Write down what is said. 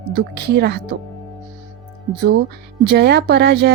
दुःखी राहतो. जो जयापराजया.